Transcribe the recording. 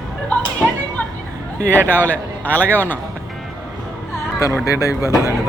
ఏట అవలే, అలాగే ఉన్నాం. రొటేట్ అయిపోతుందండి.